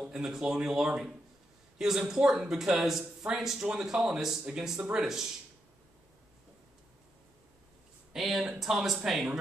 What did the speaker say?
In the colonial army. He was important because France joined the colonists against the British. And Thomas Paine.